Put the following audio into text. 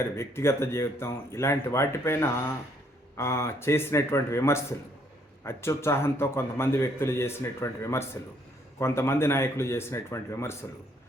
వ్యక్తిగత జీవితం ఇలాంటి వాటిపైన చేసినటువంటి విమర్శలు, అత్యుత్సాహంతో కొంతమంది వ్యక్తులు చేసినటువంటి విమర్శలు, కొంతమంది నాయకులు చేసినటువంటి విమర్శలు.